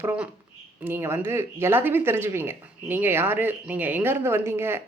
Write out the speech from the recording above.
அப்புறம் நீங்கள் வந்து எல்லாத்தையுமே தெரிஞ்சுப்பீங்க. நீங்கள் யார், நீங்கள் எங்கேருந்து வந்தீங்க,